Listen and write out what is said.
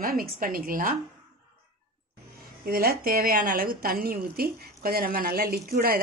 Mix பண்ணிக்கலாம். இதில் தேவையான அளவு தண்ணி ஊற்றி கொஞ்சம் நம்ம நல்லா லிக்யூடாக இதை